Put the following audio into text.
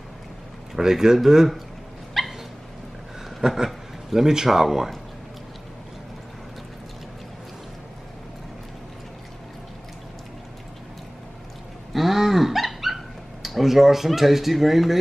Are they good, Boo? Let me try one. Those are some tasty green beans.